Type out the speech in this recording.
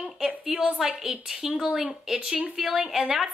It feels like a tingling, itching feeling, and that's